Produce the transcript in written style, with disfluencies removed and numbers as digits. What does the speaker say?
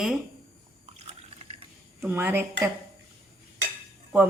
তোমার একটা।